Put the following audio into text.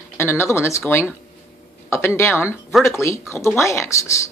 and another one that's going up and down vertically called the y-axis.